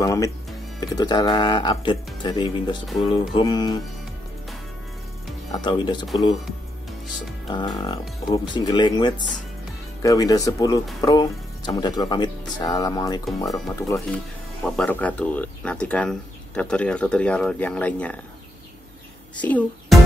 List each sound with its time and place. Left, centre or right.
0.0 s speech: centre
5.6 s speech: centre
7.4 s speech: centre
19.3 s a child's voice: centre